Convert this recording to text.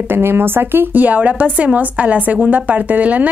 Tenemos aquí. Y ahora pasemos a la segunda parte del análisis.